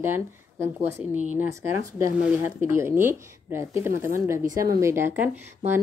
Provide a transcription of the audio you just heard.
Dan lengkuas ini. Nah, sekarang sudah melihat video ini, berarti teman-teman sudah bisa membedakan mana.